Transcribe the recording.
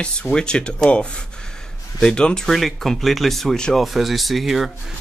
Switch it off, they don't really completely switch off, as you see here.